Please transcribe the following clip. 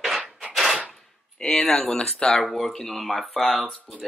And I'm gonna start working on my files, put